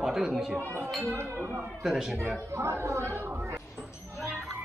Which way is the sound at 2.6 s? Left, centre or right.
Right.